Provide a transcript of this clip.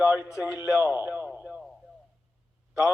കാഴ്ചയില്ല.